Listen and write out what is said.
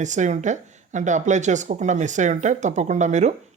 Miss అయి ఉంటే, అంటే అప్లై చేసుకోకుండా మిస్ అయి ఉంటే తప్పకుండా మీరు.